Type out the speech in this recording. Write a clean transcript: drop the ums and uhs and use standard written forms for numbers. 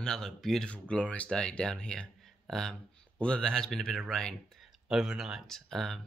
Another beautiful, glorious day down here. Although there has been a bit of rain overnight.